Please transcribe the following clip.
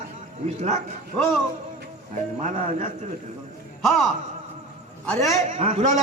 20 लाख? हो. आणि मला जास्त भेटेल का? हा, अरे तुला.